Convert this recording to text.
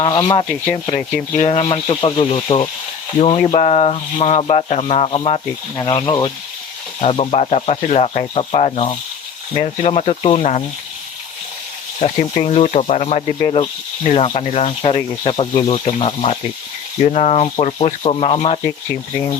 Mga kamatik, siyempre, simple lang naman ito pagluluto. Yung iba mga bata, mga kamatik, nanonood, habang bata pa sila, kahit papano, meron sila matutunan sa simpleng luto para ma-develop nila ang kanilang sarili sa pagluluto, mga kamatik. Yun ang purpose ko, mga kamatik, simpleng